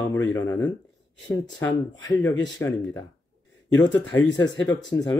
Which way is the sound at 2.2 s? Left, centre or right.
Centre.